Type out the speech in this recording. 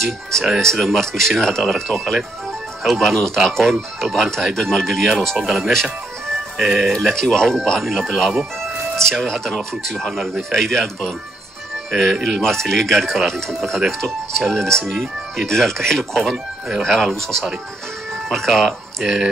Sida maarata mashiinada hadda aad aragto oo kale, waxay u baahan doontaa aqoon, waxay u baahan tahay dad maalgeliyaal oo soo gala meesha, laakiin waa hawl u baahan in la bilaabo. Tijaabada haddana runtii waxaan aragnay faa'iide aad u badan in maarata laga gaari karo arrintan markaad eegto tijaabada la sameeyey iyo dadaalka xilli kooban waxyaalaha lagu soo saaray marka.